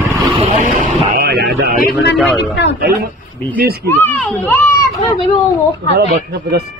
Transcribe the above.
हाँ, ज्यादा अड़ी मन क्या होगा? 20 किलो। वो खाता है। 50।